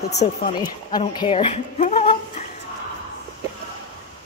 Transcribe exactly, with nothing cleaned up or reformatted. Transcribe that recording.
It's so funny. I don't care.